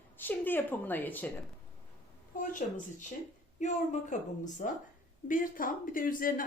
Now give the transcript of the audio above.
Şimdi yapımına geçelim. Poğaçamız için yoğurma kabımıza bir tam bir de üzerine